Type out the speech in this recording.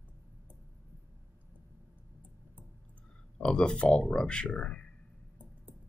Of the fault rupture.